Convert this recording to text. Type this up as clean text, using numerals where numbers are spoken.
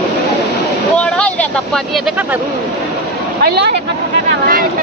बढ़ल जाता पानी, देखा तारू। अइला एक।